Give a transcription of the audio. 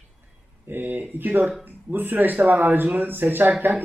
2.4 bu süreçte ben aracımı seçerken.